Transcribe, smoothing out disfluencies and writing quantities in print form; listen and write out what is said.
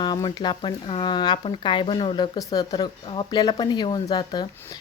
म्हटलं आपण काय बनवलं कसं, तर आपल्याला पण हे होऊन जातं.